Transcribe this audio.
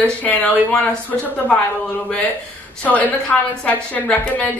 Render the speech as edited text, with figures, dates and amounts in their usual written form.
This channel, we want to switch up the vibe a little bit. So in the comment section, recommend